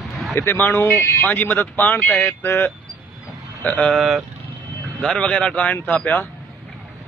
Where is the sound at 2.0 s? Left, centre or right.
Centre.